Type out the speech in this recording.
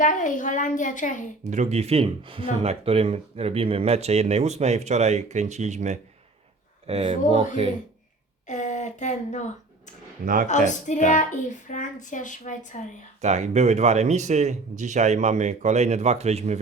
Dalej Holandia, Czechy. Drugi film, No. na którym robimy mecze 1/8. Wczoraj kręciliśmy Włochy. Ten no. No, Austria i Francja, Szwajcaria. Tak, i były dwa remisy. Dzisiaj mamy kolejne dwa, któreśmy